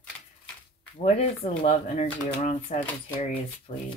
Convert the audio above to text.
What is the love energy around Sagittarius, please?